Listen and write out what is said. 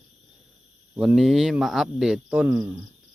วันนี้มาอัปเดตต้น